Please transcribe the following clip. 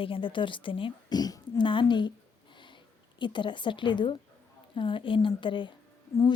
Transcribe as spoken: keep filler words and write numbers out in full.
ಹೇಗೆ ಅಂತ ತೋರಿಸ್ತೀನಿ. ನಾನು ಈ ಥರ ಸಟ್ಲಿದು ಏನಂತಾರೆ. ಮೂವಿ.